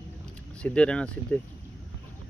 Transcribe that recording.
سدھے رہنا، سدھے۔